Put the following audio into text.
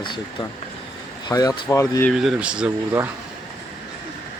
Gerçekten. Hayat var diyebilirim size burada.